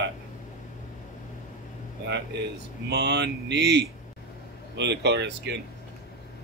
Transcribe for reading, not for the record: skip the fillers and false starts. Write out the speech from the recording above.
That is money. Look at the color of the skin.